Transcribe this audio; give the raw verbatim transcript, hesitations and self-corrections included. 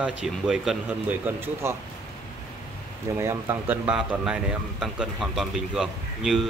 Chỉ mười cân, hơn mười cân chút thôi. Nhưng mà em tăng cân ba tuần nay này em tăng cân hoàn toàn bình thường như.